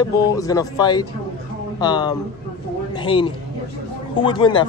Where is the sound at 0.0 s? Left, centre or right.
Centre.